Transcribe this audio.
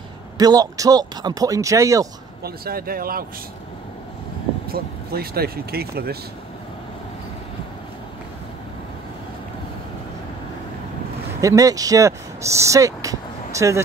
Be locked up and put in jail. Well, it's Airedale House. Police station, Keighley, this. It makes you sick to the